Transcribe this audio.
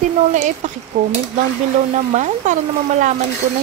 Tinola, eh paki-comment down below naman para naman malaman ko na.